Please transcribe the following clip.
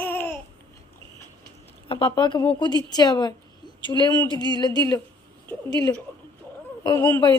আর পাপাকে বকু দিচ্ছে, আবার চুলের মুঠি দিল দিল দিল, ও ঘুম পাড়িয়ে।